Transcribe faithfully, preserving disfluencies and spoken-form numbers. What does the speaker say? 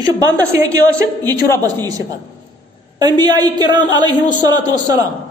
यह बंदस हेकि ٲسِتھ، یہِ چھُ رۄبس تہِ یہِ صفت۔ انبیاء کرام علیہم الصلوۃ والسلام۔